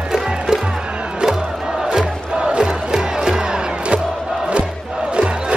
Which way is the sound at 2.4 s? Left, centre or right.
Right.